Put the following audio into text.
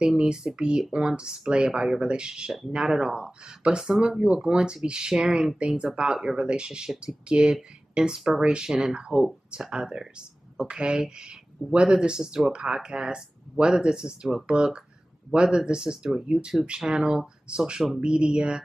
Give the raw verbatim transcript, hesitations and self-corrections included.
needs to be on display about your relationship. Not at all. But some of you are going to be sharing things about your relationship to give inspiration and hope to others. Okay? Whether this is through a podcast, whether this is through a book, whether this is through a YouTube channel, social media,